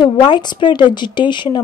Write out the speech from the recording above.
The widespread agitation